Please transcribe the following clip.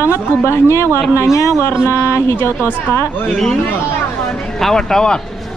Banget kubahnya, warnanya warna hijau toska. Ini tower.